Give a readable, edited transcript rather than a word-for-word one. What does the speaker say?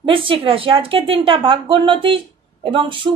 বৃশ্চিক রাশি, আজকের দিনটা ভাগ্যোন্নতি এবং শুভ।